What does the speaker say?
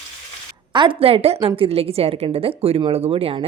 അടുത്തതായിട്ട് നമുക്കിതിലേക്ക് ചേർക്കേണ്ടത് കുരുമുളക് പൊടിയാണ്.